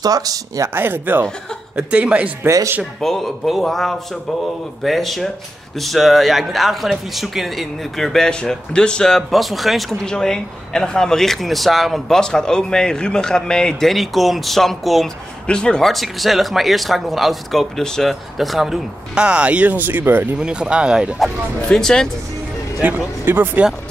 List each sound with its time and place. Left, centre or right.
0.0 s speech: right
0.7 s speech: right
1.8 s speech: centre
2.4 s speech: right
3.0 s a man's voice: centre; by 20.2 s right
20.3 s speech: centre
21.2 s a man's voice: centre
22.8 s speech: right